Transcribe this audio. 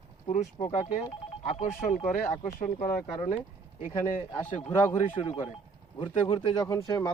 পুরুষ পোকাকে আকর্ষণ করে। আকর্ষণ করার কারণে এখানে আসে ঘোরাঘুরি শুরু করে। ঘুরতে ঘুরতে যখন সে